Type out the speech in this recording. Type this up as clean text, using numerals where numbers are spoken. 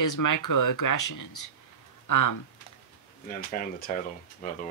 Is microaggressions. And I found the title, by the way.